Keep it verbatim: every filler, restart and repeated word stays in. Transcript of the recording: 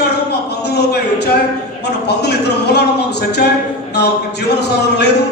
మా పందుల్లోకి వచ్చాయి, మన పందులు ఇతర మూలాన మాకు సచ్చాయి, నాకు జీవన సాధన లేదు.